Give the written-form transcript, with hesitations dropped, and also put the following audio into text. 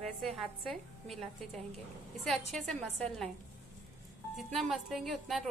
वैसे हाथ से मिलाते जाएंगे। इसे अच्छे से मसलना है, जितना मसलेंगे उतना।